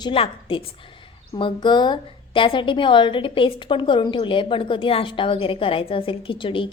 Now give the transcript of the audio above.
लागतेच. मग त्यासाठी मी ऑलरेडी पेस्ट पण करून ठेवली आहे, पण कधी नाश्ता वगैरे करायचा असेल, खिचडी.